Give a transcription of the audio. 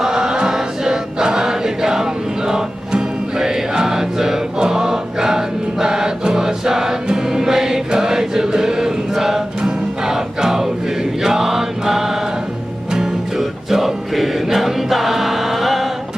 ชะตาได้กำหนด ไม่อาจจะพบกันแต่ตัวฉันไม่เคยจะลืมเธอภาพเก่าคือย้อนมา จุดจบคือน้ำตา